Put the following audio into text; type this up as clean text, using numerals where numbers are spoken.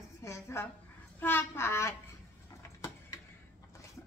Here's a backpack.